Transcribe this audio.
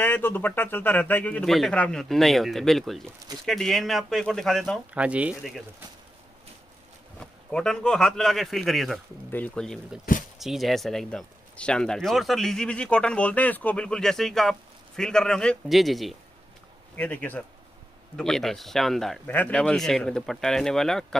तो दुपट्टा चलता रहता है क्योंकि दुपट्टे खराब नहीं होते। नहीं होते बिल्कुल जी। इसके डिजाइन में आपको एक और दिखा देता हूँ। हाँ जी। ये देखिए सर, कॉटन को हाथ लगा के फील करिए सर। बिल्कुल जी बिल्कुल, चीज है सर एकदम शानदार। प्योर सर लीजी बीजी कॉटन बोलते हैं इसको, बिल्कुल जैसे ही आप फील कर रहे होंगे। जी जी जी। ये देखिए सर, दुपट्टा ये शानदार डबल सेट में दुपट्टा रहने वाला।